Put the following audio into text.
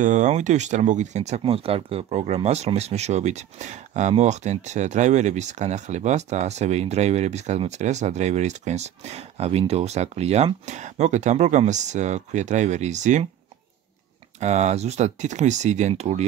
ამ ვიდეოში წარმოგიდგენთ საკმაოდ კარგ პროგრამას, რომლის მეშვეობით მოახდენთ დრაივერების განახლებას და ასევე იმ დრაივერების გადმოწერას, რა დრაივერიც თქვენს Windows აკლია. მოკლედ, ამ პროგრამას ქვია Driver Easy. ზუსტად თითქმის იდენტურია.